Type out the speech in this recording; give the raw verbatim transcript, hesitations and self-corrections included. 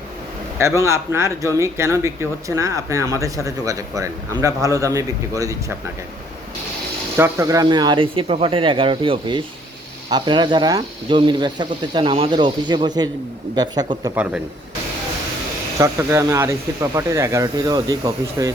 এবং আপনার জমি কেন বিক্রি হচ্ছে না, আপনি আমাদের সাথে যোগাযোগ করেন, আমরা ভালো দামে বিক্রি করে দিচ্ছি আপনাকে। চট্টগ্রামে আরইসি প্রপার্টির এগারোটি অফিস। আপনারা যারা জমির ব্যবসা করতে চান, আমাদের অফিসে বসে ব্যবসা করতে পারবেন। চট্টগ্রামে আরইসি প্রপার্টির এগারোটিরও অধিক অফিস রয়েছে।